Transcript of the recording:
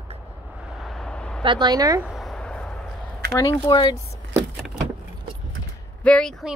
Bed liner, running boards, very clean.